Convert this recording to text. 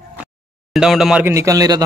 डंडा वंडा मार के निकल नहीं रहा था।